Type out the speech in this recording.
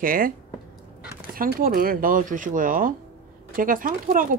이렇게 상토를 넣어 주시고요. 제가 상토라고